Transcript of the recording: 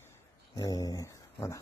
Et voilà.